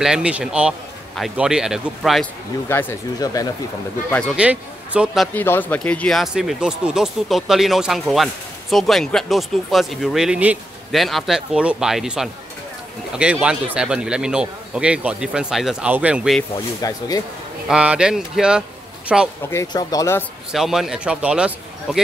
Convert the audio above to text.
Blemish and all. I got it at a good price. You guys, as usual, benefit from the good price, okay? So $30 per kg, same with those two. Those two totally no Shangkou one. So go and grab those two first if you really need. Then after that, followed by this one. Okay, 1 to 7, you let me know. Okay, got different sizes. I'll go and weigh for you guys, okay? Then here, trout, okay, $12. Salmon at $12. Okay.